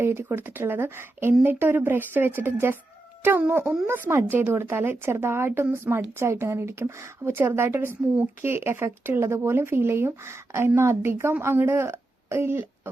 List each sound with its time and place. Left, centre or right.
0.0 s speech: right